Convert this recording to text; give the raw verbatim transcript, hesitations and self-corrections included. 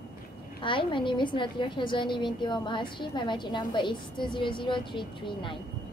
Hi, my name is Nuratirah Syazwani binti Muhammad Hasri. My matric number is two zero zero three three nine.